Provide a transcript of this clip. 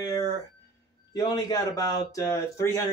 You only got about 300.